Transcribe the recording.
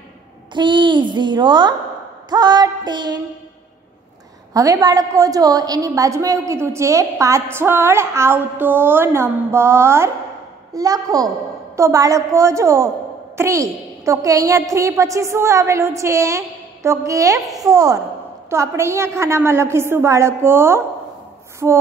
3 0 13. હવે બાળકો, જો એની બાજુમાં એવું કીધું છે, પાછળ આવતો નંબર લખો. તો બાળકો, જો 3, તો કે અહીંયા 3 પછી શું આવેલું છે? તો કે 4. તો આપણે અહીંયા ખાનામાં લખીશું બાળકો.